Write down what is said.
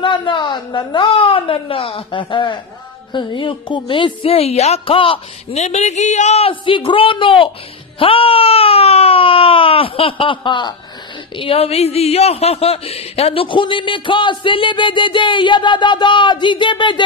Na na na na na na. Yukumese yaka nemrigia sigrono. Ha! Ya ya nukuni meka selebe de ya da da da di debe.